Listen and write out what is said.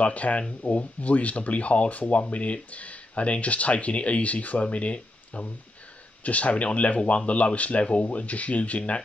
I can, or reasonably hard for 1 minute, and then just taking it easy for a minute, just having it on level 1, the lowest level, and just using that.